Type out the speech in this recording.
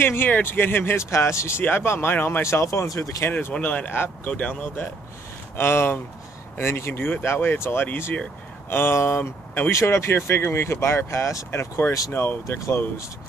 Came here to get him his pass. You see, I bought mine on my cell phone through the Canada's Wonderland app. Go download that. And then you can do it that way. It's a lot easier. And we showed up here figuring we could buy our pass. And of course, no, they're closed.